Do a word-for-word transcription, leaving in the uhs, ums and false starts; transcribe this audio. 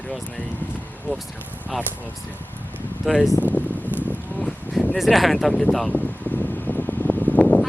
Серйозний обстріл, артобстріл. Тобто, ну, не зря він там літав.